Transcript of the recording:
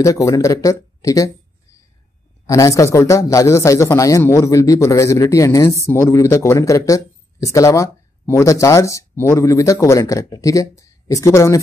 The covalent character, ठीक है। Anions का इसका उल्टा, larger the size of anion more will be polarizability and hence more will be the covalent character. इसके अलावा more the charge more will be the covalent character, ठीक है। इसके ऊपर हमने